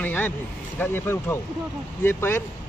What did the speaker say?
नहीं आए भी, ये पैर उठाओ, ये पैर।